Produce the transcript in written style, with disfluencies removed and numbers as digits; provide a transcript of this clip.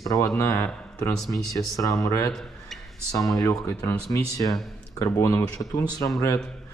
Проводная трансмиссия SRAM Red, самая легкая трансмиссия, карбоновый шатун SRAM Red.